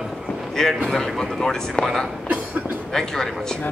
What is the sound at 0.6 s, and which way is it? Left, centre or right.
Speech, centre.